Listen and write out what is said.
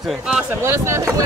Awesome. Let us know who.